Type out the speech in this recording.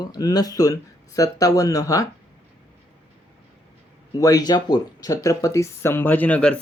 नसून 57 हा वैजापूर, छत्रपती संभाजीनगर.